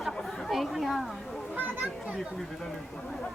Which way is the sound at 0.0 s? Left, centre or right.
Centre.